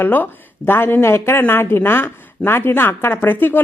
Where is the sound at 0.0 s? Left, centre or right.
Left.